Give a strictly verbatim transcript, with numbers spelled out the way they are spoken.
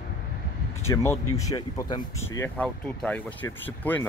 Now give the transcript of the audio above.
Gdzie modlił się i potem przyjechał tutaj, właściwie przypłynął.